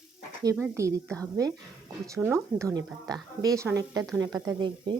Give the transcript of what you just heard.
এবার দিয়ে দিতে হবে কুচনো ধনেপাতা, বেশ অনেকটা ধনেপাতা দেখবে।